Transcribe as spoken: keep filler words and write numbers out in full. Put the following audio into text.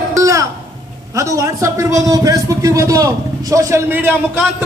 ಇಲ್ಲ, ಅದು ವಾಟ್ಸಪ್ ಇರ್ಬೋದು, ಫೇಸ್ಬುಕ್ ಇರ್ಬೋದು, ಸೋಷಿಯಲ್ ಮೀಡಿಯಾ ಮುಖಾಂತರ.